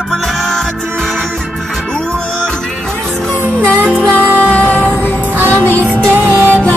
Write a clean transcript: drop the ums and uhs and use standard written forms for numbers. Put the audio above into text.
Блядь! Ой!